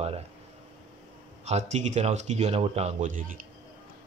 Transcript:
रहा है, हाथी की तरह उसकी जो है ना वो टांग हो जाएगी।